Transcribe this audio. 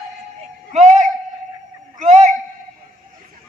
Khuid. Khuid.